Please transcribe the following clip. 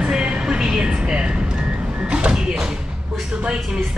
Павелецкая. Будьте вежливы, уступайте места.